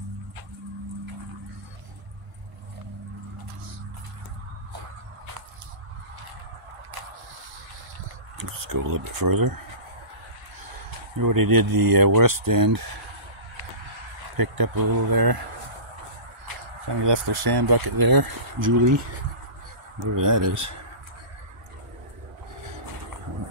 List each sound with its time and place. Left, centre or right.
8.4 s speech: right
11.1 s speech: right
14.3 s speech: right
17.0 s speech: right
20.2 s speech: right